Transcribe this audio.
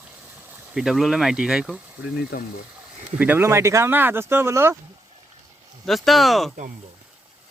PW হলে মাইটি খাই খুব। নিতম্ব। পিডব্লিউ মাইটি খাও না দোস্ত, বলো দোস্ত। নিতম্ব।